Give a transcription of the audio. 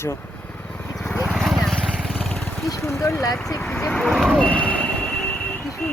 কিছু দেখছি না, কি সুন্দর লাগছে, কি যে বলবো, কি।